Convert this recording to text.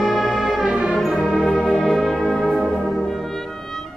(no speech)